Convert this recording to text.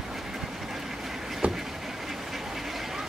(no speech)